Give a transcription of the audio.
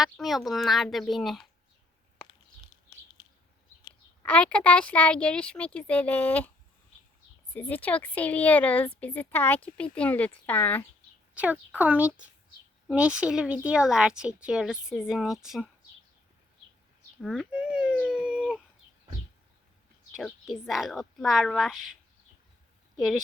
Bırakmıyor bunlar da beni. Arkadaşlar görüşmek üzere. Sizi çok seviyoruz. Bizi takip edin lütfen. Çok komik, neşeli videolar çekiyoruz sizin için. Çok güzel otlar var. Görüşmek